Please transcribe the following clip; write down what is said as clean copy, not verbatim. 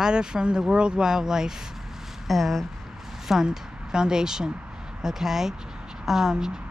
Data from the World Wildlife Fund Foundation, okay?